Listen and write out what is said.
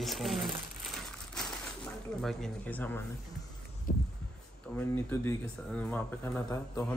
इसके अंदर बाकी इनके सामान है। तो मैं नीतू दी के साथ वहाँ पे खाना था, तो हम।